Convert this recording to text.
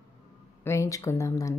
వేయించుకుందాం దాన్ని.